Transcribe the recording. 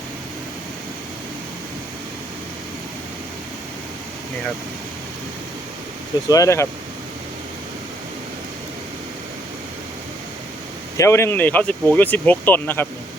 นี่ครับ สวยๆเลยครับ แถวหนึ่งนี่เขาสิปลูกอยู่16ต้นนะครับนี่